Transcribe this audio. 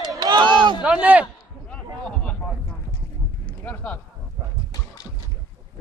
No niin!